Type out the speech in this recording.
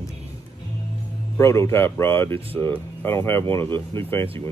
Prototype rod. It's I don't have one of the new fancy ones.